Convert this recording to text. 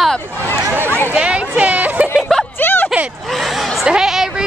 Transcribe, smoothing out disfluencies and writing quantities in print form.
Up. Darrington, he won't do it. So, hey, Avery.